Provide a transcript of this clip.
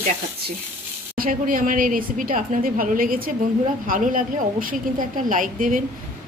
দেখাচ্ছি। আশা করি আমার এই রেসিপিটা আপনাদের ভালো লেগেছে। বন্ধুরা, ভালো লাগলে অবশ্যই কিন্তু একটা লাইক দেবেন।